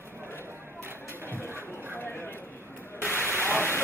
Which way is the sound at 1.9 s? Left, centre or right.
Left.